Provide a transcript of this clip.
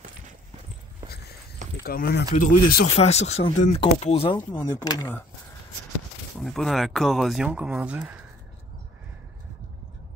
Il y a quand même un peu de rouille de surface sur certaines composantes, mais on n'est pas dans la corrosion, comment dire.